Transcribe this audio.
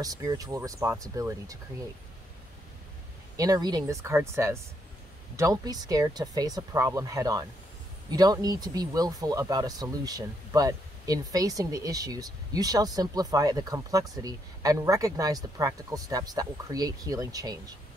Spiritual responsibility to create. In a reading, this card says, don't be scared to face a problem head on. You don't need to be willful about a solution, but in facing the issues, you shall simplify the complexity and recognize the practical steps that will create healing change.